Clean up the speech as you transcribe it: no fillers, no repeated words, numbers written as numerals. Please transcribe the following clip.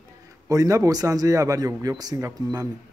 Olina b'osanzeeyo abali obubi okusinga ku mummy?